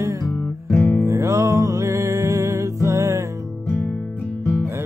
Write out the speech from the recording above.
The only thing.